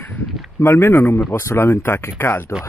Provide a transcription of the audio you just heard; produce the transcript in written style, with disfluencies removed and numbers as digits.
Ma almeno non mi posso lamentare che è caldo.